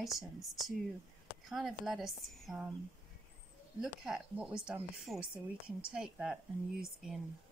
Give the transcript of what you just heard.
Items to kind of let us look at what was done before, so we can take that and use in